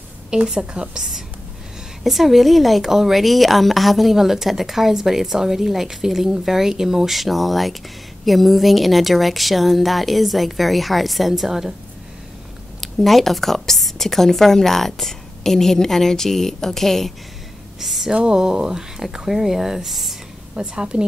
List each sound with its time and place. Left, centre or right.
0.3 s a woman's voice: centre
12.8 s a woman's voice: centre
18.1 s speech: centre
20.5 s speech: centre